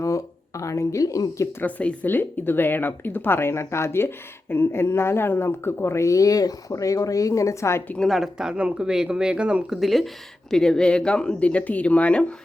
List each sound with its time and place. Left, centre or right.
0.0 s speech: left
1.6 s speech: left
2.0 s speech: left
8.0 s speech: centre
9.8 s speech: centre
10.5 s speech: centre